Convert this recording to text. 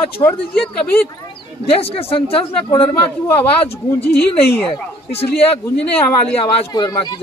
छोड़ दीजिए, कभी देश के संसद में कोडरमा की वो आवाज गूंजी ही नहीं है। इसलिए गूंजने वाली आवाज कोडरमा की।